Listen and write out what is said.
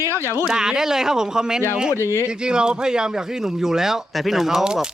ครับอย่าพูด ด่าได้เลยครับผมคอมเมนต์ อย่าพูดอย่างนี้ จริงๆเราพยายามอยากให้หนุ่มอยู่แล้ว แต่พี่หนุ่มเขาบอก